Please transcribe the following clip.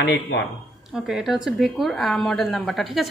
181। ওকে, এটা হচ্ছে ভেকুর মডেল নাম্বারটা, ঠিক আছে।